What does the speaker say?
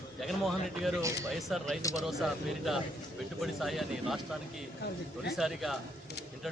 జగన్మోహన్ రెడ్డి గారు వైఎస్ఆర్ రైతు భరోసా పేరిట పెట్టుబడి సాయాన్ని రాష్ట్రానికి తొలిసారిగా.